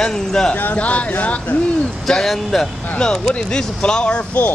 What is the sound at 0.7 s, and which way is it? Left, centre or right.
Speech, left.